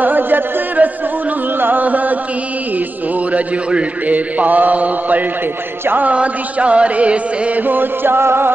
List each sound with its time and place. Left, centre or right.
0.0 s music: right
1.6 s a man's voice: right
3.3 s a man's voice: right
6.1 s music: right
7.6 s music: right